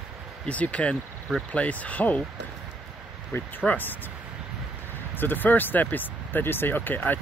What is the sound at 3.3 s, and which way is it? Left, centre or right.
Speech, left.